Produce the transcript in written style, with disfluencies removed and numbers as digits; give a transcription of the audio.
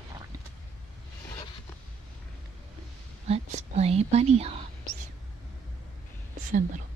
Let's play bunny hops, said Little.